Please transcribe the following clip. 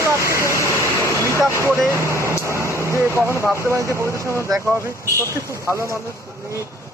আজকে meet up করে যে কখনো ভাবতে পারি যে পবিত্রের সঙ্গে দেখা হবে। সত্যি খুব ভালো মানুষ উনি।